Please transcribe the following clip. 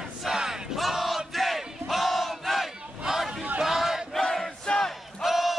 All day, all night, Occupy Burnside.